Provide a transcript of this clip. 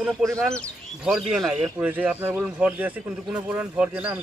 কোনো পরিমাণ ভর দিয়ে নাই। এরপরে যে আপনারা বলুন ভর দিয়ে আছি, কিন্তু কোনো পরিমাণ ভর দিয়ে না। আমি।